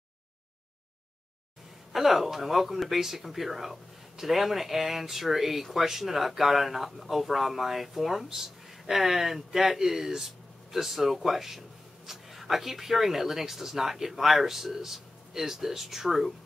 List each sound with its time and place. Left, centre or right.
1.9 s speech: centre